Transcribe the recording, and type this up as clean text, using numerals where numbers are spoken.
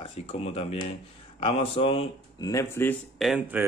Así como también Amazon, Netflix, entre.